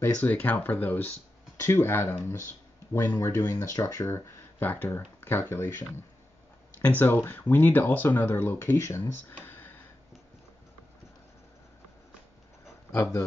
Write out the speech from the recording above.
Basically account for those two atoms when we're doing the structure factor calculation. And so we need to also know their locations of